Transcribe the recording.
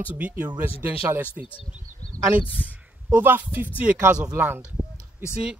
To be a residential estate, and it's over 50 acres of land. You see,